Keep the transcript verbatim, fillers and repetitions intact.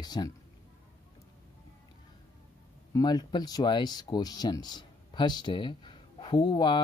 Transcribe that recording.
Multiple choice questions. First, who was